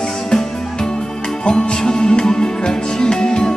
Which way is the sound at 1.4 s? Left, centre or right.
Left.